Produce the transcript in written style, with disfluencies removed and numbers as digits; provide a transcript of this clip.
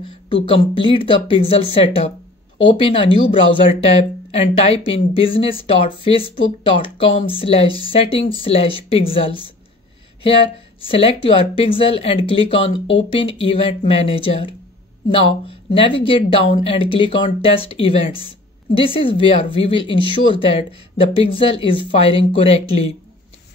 To complete the pixel setup. Open a new browser tab and type in business.facebook.com/settings/pixels. Here, select your pixel and click on Open Event Manager. Now, navigate down and click on Test Events. This is where we will ensure that the pixel is firing correctly.